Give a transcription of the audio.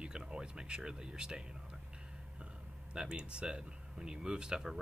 You can always make sure that you're staying on it. That being said, when you move stuff around,